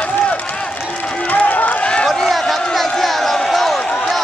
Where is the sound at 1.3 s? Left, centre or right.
Left.